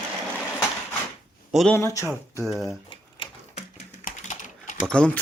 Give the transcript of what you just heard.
O da ona çarptı. Bakalım.